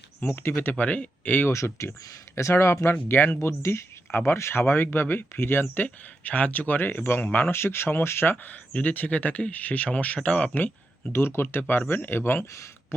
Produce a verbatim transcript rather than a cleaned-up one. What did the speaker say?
মুক্তি পেতে পারে এই ওষুধটি। এছাড়াও আপনার জ্ঞান বুদ্ধি আবার স্বাভাবিকভাবে ফিরিয়ে আনতে সাহায্য করে এবং মানসিক সমস্যা যদি থেকে থাকে সেই সমস্যাটাও আপনি দূর করতে পারবেন এবং।